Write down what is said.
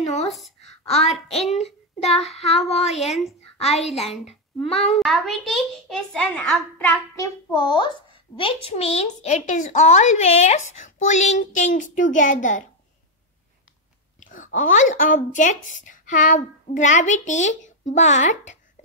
Volcanoes are in the Hawaiian island. Mount Gravity is an attractive force, which means it is always pulling things together. All objects have gravity, but